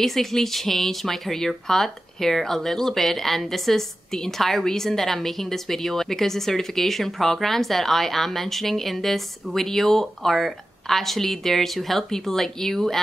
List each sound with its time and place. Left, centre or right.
0.0 s speech: centre